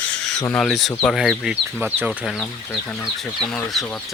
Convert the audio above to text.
সোনালি super hybrid বাচ্চা উঠাইলাম। তো এখানে হচ্ছে 1500 বাচ্চা।